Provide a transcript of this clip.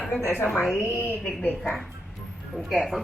ตั้งแต่สมัยเด็กๆค่ะ คนแก่เขา